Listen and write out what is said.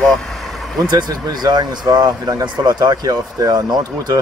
Aber grundsätzlich muss ich sagen, es war wieder ein ganz toller Tag hier auf der Nordroute.